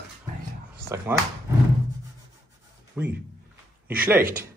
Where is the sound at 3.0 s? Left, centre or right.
Centre.